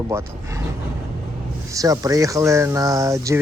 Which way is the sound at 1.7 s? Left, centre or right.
Centre.